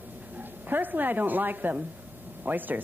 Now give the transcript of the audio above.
Personally, I don't like them. Oysters.